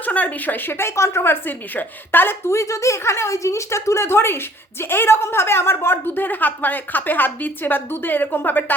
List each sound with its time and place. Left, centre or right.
0.0 s a woman's voice: left
1.2 s a woman's voice: left
2.5 s a woman's voice: left